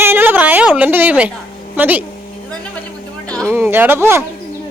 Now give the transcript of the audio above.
അതിനുള്ള പ്രായമേ ഉള്ളു എന്റെ ദൈവമേ. മതി. എവിടെ പോവാ?